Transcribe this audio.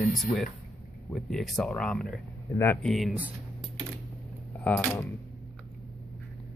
With the accelerometer, and that means